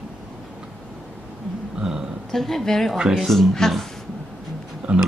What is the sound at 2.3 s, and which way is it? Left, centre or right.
Speech, centre.